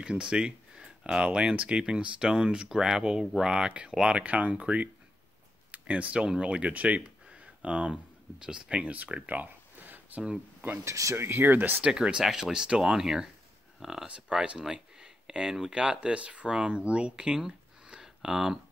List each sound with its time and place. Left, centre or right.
0.0 s speech: centre; by 10.2 s right
10.8 s speech: right
11.1 s speech: right
11.8 s speech: right